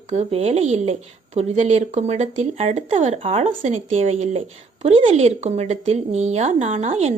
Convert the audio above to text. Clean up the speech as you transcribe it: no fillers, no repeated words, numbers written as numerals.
வேலை இல்லை. புரிதல் இருக்கும் இடத்தில் அடுத்தவர் ஆலோசனை தேவையில்லை. புரிதல் இருக்கும் இடத்தில் நீயா நானா.